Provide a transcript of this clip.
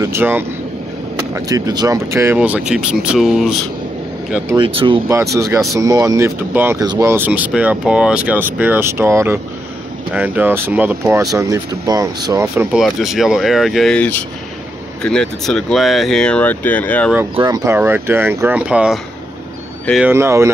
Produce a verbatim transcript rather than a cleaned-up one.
The jump. I keep the jumper cables, I keep some tools. Got three tube boxes, got some more underneath the bunk as well as some spare parts, got a spare starter and uh, some other parts underneath the bunk. So I'm finna pull out this yellow air gauge, connect it to the glad hand right there and air up Grandpa right there. And Grandpa, hell no,